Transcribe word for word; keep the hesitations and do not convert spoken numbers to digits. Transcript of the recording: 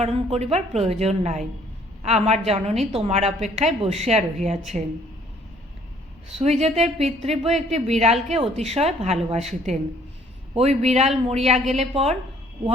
করিবার প্রয়োজন নাই, আমার জননী তোমার অপেক্ষায় বসিয়া রহিয়াছেন। সুইজেতের পিতৃব্য একটি বিড়ালকে অতিশয় ভালোবাসিতেন। ওই বিড়াল মরিয়া গেলে পর।